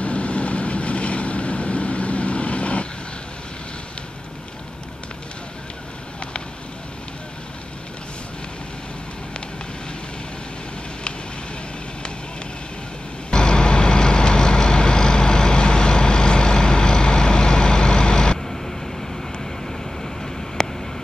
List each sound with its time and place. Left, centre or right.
0.0 s vehicle: left
13.3 s vehicle: centre
20.6 s a sound: centre